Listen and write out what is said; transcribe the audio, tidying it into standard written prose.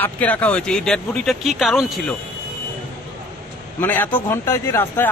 আটকে রাখা হয়েছে, এই ডেড বডিটা কি কারণ ছিল? মানে এত ঘন্টায় যে রাস্তায়।